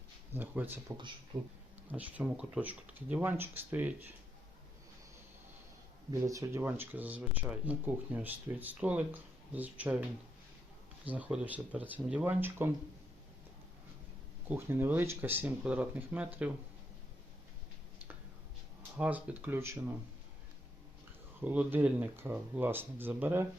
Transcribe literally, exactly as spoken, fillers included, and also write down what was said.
Знаходиться поки що тут. Значить, в цьому куточку такий диванчик стоїть. Біля цього диванчика зазвичай на кухні ось стоїть столик. Зазвичай він знаходився перед цим диванчиком. Кухня невеличка, сім квадратних метрів. Газ підключено. Холодильника власник забере.